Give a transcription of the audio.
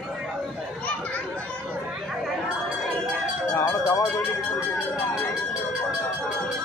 আমরা।